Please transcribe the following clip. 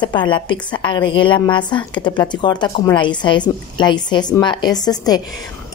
Para la pizza agregué la masa que te platico ahorita como la hice. Es.